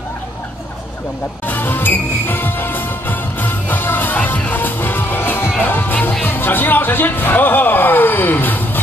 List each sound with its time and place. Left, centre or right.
1.5 s music: left